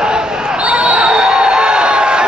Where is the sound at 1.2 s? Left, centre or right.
Centre.